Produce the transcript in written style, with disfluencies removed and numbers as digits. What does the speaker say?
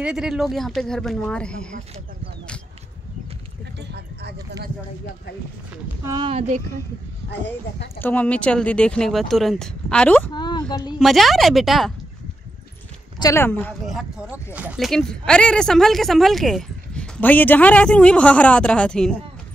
धीरे धीरे लोग यहाँ पे घर बनवा रहे हैं। हाँ देखा। तो मम्मी चल दी देखने के बाद तुरंत। आरू हाँ गली मजा आ रहा है बेटा, चलो अम्मा। लेकिन अरे अरे संभल के संभल के भैया, जहाँ रहती वहीं बाहर आत रहा थी।